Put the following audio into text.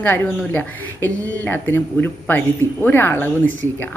കാര്യമൊന്നുമില്ല. എല്ലാത്തിനും ഒരു പരിധി, ഒരളവ് നിശ്ചയിക്കുക.